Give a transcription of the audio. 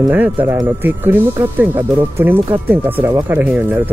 なんやったらピックに向かってんかドロップに向かってんかすら分からへんようになる。